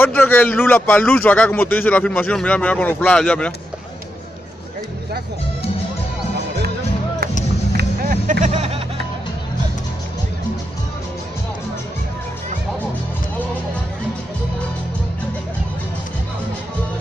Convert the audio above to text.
Otro que el Lollapalooza acá, como te dice la filmación, mirá, mirá con los flash allá, mirá.